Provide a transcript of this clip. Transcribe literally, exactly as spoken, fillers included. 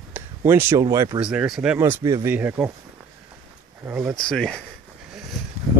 Windshield wipers there, so that must be a vehicle. Uh, let's see.